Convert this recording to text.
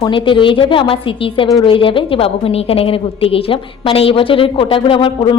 ফোনেতে রয়ে যাবে, আমার স্মৃতি হিসাবেও রয়ে যাবে যে বাবুকে নিয়ে এখানে এখানে ঘুরতে গিয়েছিলাম। মানে এই বছরের কোটাগুলো আমার পূরণ।